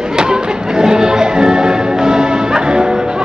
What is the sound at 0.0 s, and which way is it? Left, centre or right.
Music, right.